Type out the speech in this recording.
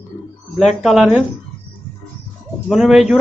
Black কালারের। মনে ভাই।